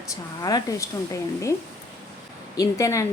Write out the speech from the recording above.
చాలా టేస్ట్ ఉంటాయండి. ఇంతేనండి.